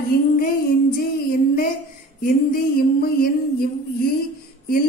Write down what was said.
இங்கு, இஞ்சி, இன்னு, இந்தி, இம்மு, இன், இவ், இ, இல்.